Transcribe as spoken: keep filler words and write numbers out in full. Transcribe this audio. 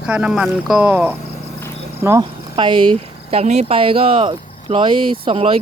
ค่าน้ำมันก็ เนาะไปจากนี้ไปก็ร้อยสองร้อย